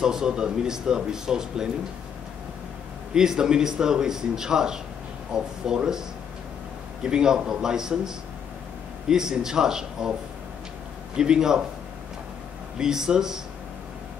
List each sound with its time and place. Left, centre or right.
0.0 s speech: centre
3.2 s speech: centre
9.1 s speech: centre
11.1 s speech: centre
12.7 s speech: centre